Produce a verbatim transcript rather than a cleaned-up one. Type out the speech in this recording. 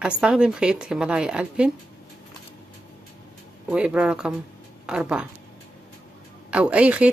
هستخدم خيط هيمالايا ألبين وإبرة رقم أربعة أو أي خيط.